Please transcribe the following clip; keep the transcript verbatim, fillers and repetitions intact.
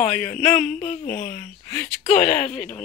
Mario number one.